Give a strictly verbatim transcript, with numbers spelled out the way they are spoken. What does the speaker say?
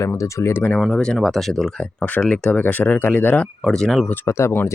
মধ্যে ঝুলিয়ে দিবেন এমনভাবে যেন বাতাসে দোল খায়। নকশাটা লিখতে হবে কেশরের কালি দ্বারা, অরিজিনাল ভোজপাতা এবং।